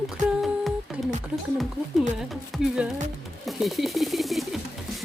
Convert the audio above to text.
ครกขนมครกขนมครกเว้ยเว้ย